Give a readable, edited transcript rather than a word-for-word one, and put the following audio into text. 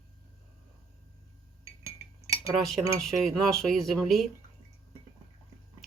Краще нашої землі.